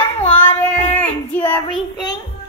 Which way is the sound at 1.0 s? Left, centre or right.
Centre.